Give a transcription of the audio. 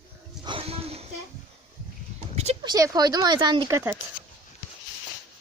Tamam, bitti. Küçük bir şey koydum, o yüzden dikkat et.